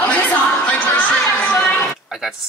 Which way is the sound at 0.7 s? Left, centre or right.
Left.